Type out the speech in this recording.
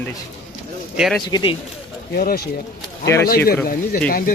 1300 किती? 1300. 1301 रुपये. ठीक.